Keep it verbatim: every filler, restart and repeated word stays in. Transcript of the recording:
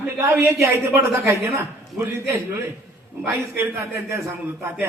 आपले गाव एक आहे ते बट दाखायचे ना गुरुजी त्याच डोळे बाईच करी तात्या त्या सांगत तात्या.